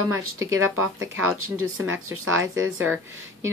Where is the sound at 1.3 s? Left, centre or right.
Right.